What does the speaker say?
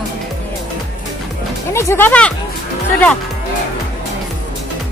Ini juga, Pak. Sudah.